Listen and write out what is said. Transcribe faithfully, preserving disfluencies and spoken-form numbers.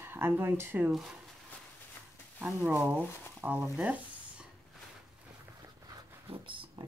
I'm going to unroll all of this. Oops, my